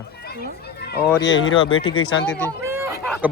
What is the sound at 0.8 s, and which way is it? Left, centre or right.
Run, left.